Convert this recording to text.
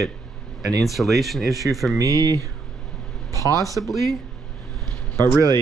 An installation issue for me? Possibly, but really